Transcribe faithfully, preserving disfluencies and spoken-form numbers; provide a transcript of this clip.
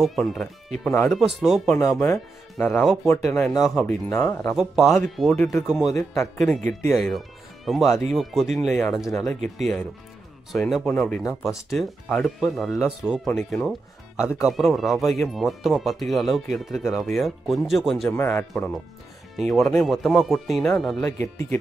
பண்ணுறேன். இப்போ நான் அடுப்பை ஸ்லோ பண்ணாமல் நான் ரவை போட்டேன்னா என்ன ஆகும் அப்படின்னா, ரவை பாதி போட்டுட்டு இருக்கும் போதே டக்குன்னு கெட்டி ஆயிரும். ரொம்ப அதிகமாக கொதிநிலை அடைஞ்சனால கெட்டி ஆயிரும். ஸோ என்ன பண்ணும் அப்படின்னா, ஃபஸ்ட்டு அடுப்பை நல்லா ஸ்லோ பண்ணிக்கணும். அதுக்கப்புறம் ரவையை மொத்தமாக பத்து கிலோ அளவுக்கு எடுத்துருக்க ரவையை கொஞ்சம் கொஞ்சமாக ஆட் பண்ணணும். நீங்கள் உடனே மொத்தமாக கொட்டினீங்கன்னா நல்லா கெட்டி கெட்டி.